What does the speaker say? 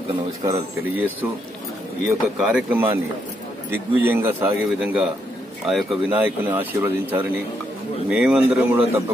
నమస్కారాలు తెలియజేస్తూ ఈ యొక్క కార్యక్రమాన్ని దిగ్విజయంగా సాగే విధంగా ఆ యొక్క వినాయకుని ఆశీర్వదించాలని మేమందరం కూడా.